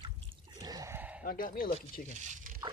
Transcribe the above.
I got me a lucky chicken.